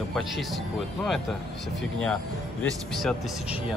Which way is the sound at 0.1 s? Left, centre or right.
Centre.